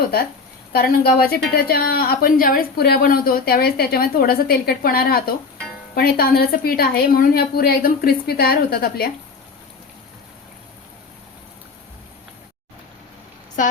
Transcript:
होतात, कारण गव्हाच्या पिठाच्या आपण ज्यावेळेस पुऱ्या बनवतो त्यावेळेस त्याच्यामध्ये थोडासा तेलकटपणा राहतो, पण हे तांदळाचं पीठ आहे म्हणून ह्या पुऱ्या एकदम क्रिस्पी तयार होतात आपल्या.